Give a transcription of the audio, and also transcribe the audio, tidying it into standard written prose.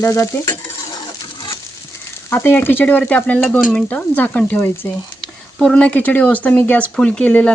जाते. आता या खिचडीवरती आपल्याला 2 मिनटं झाकण ठेवायचे आहे. पूर्ण खिचडी होस्त मी गॅस फुल केलेला.